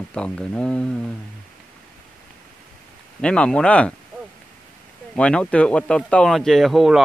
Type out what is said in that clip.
Tos nkawd na. Neb mam mus na. Mus hnub twg ua tau tauj no ces hu los.